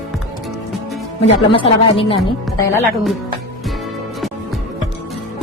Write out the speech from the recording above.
म्हणजे आपला मसाला बाहेर निघणार नाही. आता याला लाटून घेऊ.